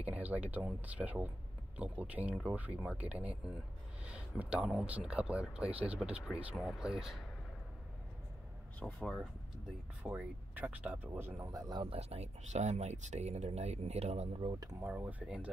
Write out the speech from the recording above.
It has like its own special local chain grocery market in it, and McDonald's and a couple other places, but it's a pretty small place. So far, for a truck stop, it wasn't all that loud last night, so I might stay another night and hit out on the road tomorrow if it ends up.